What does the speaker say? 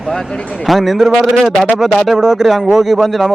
ಹಂಗೆ ನಿಂದ್ರಬಾರ್ದ್ರಿ, ದಾಟಪ್ಪ ದಾಟೆ ಬಿಡ್ಬೇಕ್ರಿ. ಹಂಗೆ ಹೋಗಿ ಬಂದು ನಮಗೆ.